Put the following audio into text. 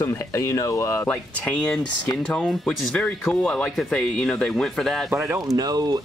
you know, like tanned skin tone, which is very cool. I like that they, you know, they went for that, but I don't know